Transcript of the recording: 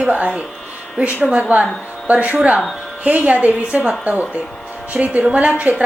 आहे. विष्णू भगवान, परशुराम हे या देवीचे भक्त होते. श्री तिरुमला क्षेत्रात.